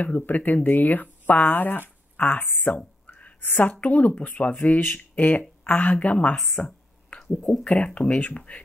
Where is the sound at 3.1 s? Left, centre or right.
Left.